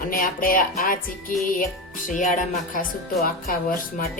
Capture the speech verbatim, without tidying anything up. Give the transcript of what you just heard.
અને આપણે આ ચીકી એક શિયાળામાં ખાશું તો આખા વર્ષ માટે.